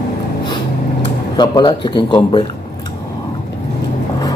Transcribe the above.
Sa pala, chicken combre.